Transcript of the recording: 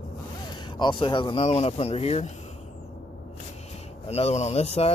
Also has another one up under here. Another one on this side.